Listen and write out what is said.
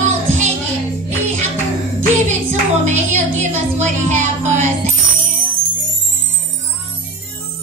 Take it. He have to give it to him, and he'll give us what he have for us.